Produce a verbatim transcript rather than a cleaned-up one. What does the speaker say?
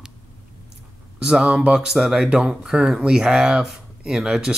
Zombucks that I don't currently have, and I just